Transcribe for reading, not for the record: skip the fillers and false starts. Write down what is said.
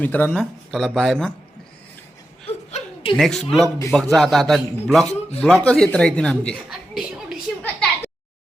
मित्रांनो, चला बाय. मग नेक्स्ट ब्लॉग बघजा आता. आता ब्लॉगच येत राहतील आमचे.